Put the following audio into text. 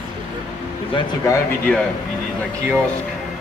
Ihr seid so geil wie dieser Kiosk.